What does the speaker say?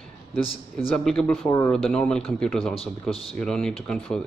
This is applicable for the normal computers also, because you don't need to